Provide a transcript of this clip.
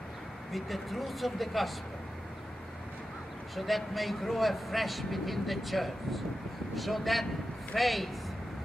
With the truth of the gospel, so that may grow afresh within the church, so that faith